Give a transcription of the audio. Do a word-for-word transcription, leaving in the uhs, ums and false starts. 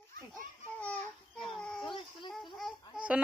চলো চলো চলো।